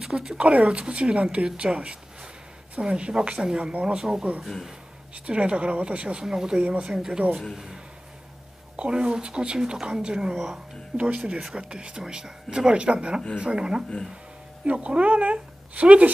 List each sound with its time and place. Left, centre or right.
0.0 s a woman's voice: centre
6.2 s speech: centre
10.3 s speech: centre
11.0 s a woman's voice: right